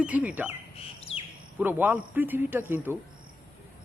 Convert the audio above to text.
পৃথিবীটা, পুরো ওয়ার্ল্ড পৃথিবীটা কিন্তু।